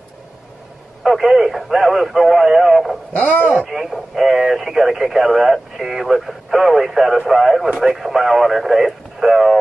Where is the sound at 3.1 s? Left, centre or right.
Left.